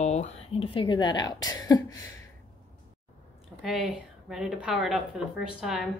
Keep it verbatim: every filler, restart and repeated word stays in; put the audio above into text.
I need to figure that out. Okay, I'm ready to power it up for the first time.